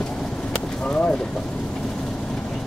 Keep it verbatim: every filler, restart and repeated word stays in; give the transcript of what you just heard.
ああ、よかった。